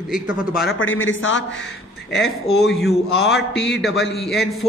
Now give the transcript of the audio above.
एक दफ़ा दोबारा पढ़े मेरे साथ, FOURTEEN।